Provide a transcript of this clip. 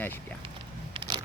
Śpia.